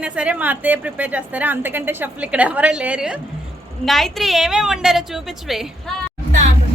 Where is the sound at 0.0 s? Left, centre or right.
Centre.